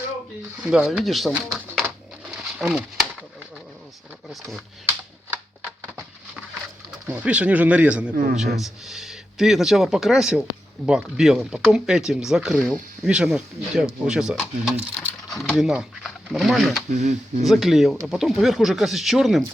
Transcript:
Да, видишь там. А ну, раскрой. Вот, видишь, они уже нарезаны, получается. Ты сначала покрасил бак белым, потом этим закрыл. Видишь, она у тебя получается длина нормальная. Заклеил, а потом поверху уже красишь черным.